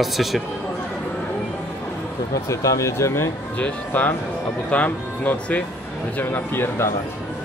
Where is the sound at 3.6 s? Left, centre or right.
Left.